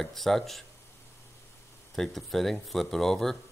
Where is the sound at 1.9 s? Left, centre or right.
Centre.